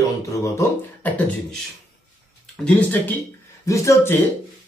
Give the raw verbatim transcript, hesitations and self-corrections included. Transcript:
অন্তর্গত একটা জিনিস। জিনিসটা কি? জিনিসটা হচ্ছে